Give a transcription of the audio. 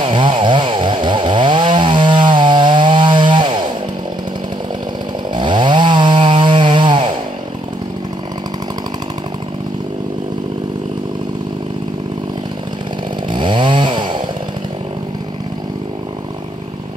(no speech)